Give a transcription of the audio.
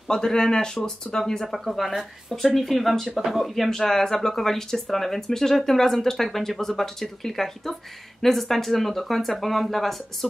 Od René Shoes, cudownie zapakowane. Poprzedni film Wam się podobał i wiem, że zablokowaliście stronę, więc myślę, że tym razem też tak będzie, bo zobaczycie tu kilka hitów. No i zostańcie ze mną do końca, bo mam dla Was super.